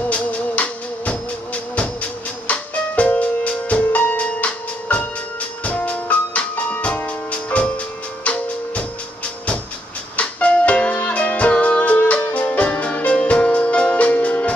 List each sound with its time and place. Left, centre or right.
0.1 s music: left
10.1 s music: left